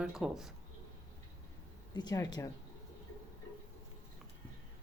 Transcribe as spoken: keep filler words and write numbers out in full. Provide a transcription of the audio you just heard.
Kol dikerken.